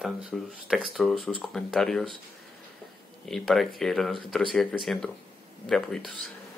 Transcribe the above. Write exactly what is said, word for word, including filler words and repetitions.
Sus textos, sus comentarios y para que Los Escritores siga creciendo de a poquitos.